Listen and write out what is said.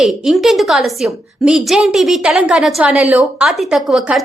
ఇంకెందుకు ఆలస్యం, మీ జేఎన్టీవీ తెలంగాణ ఛానల్లో అతి తక్కువ ఖర్చు.